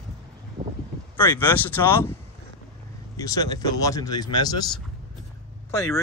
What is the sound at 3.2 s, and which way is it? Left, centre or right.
Speech, centre.